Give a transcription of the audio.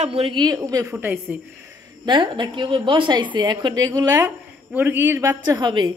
মুরগি উমে ফুটাইছে না, নাকি উমে বসাইছে, এখন এগুলা মুরগির বাচ্চা হবে।